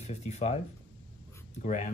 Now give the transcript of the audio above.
55 grams.